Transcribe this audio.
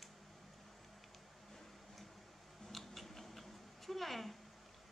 ชื่ออะไร